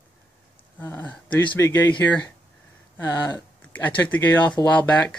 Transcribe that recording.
There used to be a gate here. I took the gate off a while back.